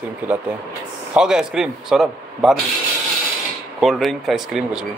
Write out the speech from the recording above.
Ice cream खिलाते हैं। खाओगे आइसक्रीम सौरभ? बाहर cold drink, ice cream कुछ भी।